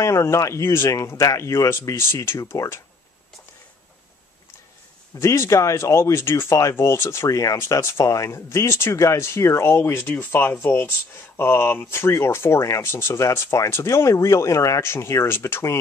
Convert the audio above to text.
Plan on not using that USB-C2 port. These guys always do 5 volts at 3 amps, that's fine. These two guys here always do 5 volts, 3 or 4 amps, and so that's fine. So the only real interaction here is between